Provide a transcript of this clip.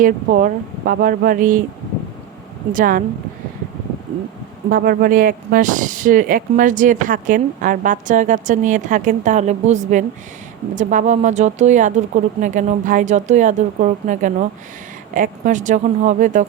এরপর বাবার বাড়ি যান, বাবার বাড়ি এক মাস যেয়ে থাকেন আর বাচ্চা কাচ্চা নিয়ে থাকেন, তাহলে বুঝবেন যে বাবা মা যতই আদর করুক না কেন, ভাই যতই আদর করুক না কেন, এক মাস যখন হবে তখন।